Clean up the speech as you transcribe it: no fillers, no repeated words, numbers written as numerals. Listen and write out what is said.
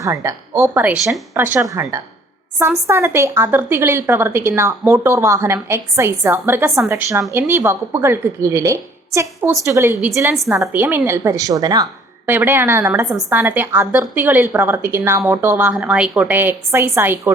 Hunt, operation treasure hunt. സംസ്ഥാനത്തെ അതിർത്തികളിൽ പ്രവർത്തിക്കുന്ന മോട്ടോർ വാഹനം, എക്സൈസ്, മൃഗസംരക്ഷണം എന്നീ വകുപ്പുകൾക്ക് കീഴിലെ ചെക്ക് പോസ്റ്റുകളിൽ വിജിലൻസ് നടത്തിയ മിന്നൽ പരിശോധന. അപ്പൊ എവിടെയാണ്? നമ്മുടെ സംസ്ഥാനത്തെ അതിർത്തികളിൽ പ്രവർത്തിക്കുന്ന മോട്ടോർ വാഹനമായിക്കോട്ടെ, എക്സൈസ് ആയിക്കോട്ടെ.